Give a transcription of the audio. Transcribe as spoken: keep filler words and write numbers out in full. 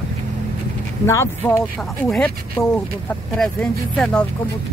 Na volta, o retorno da trezentos e dezenove, como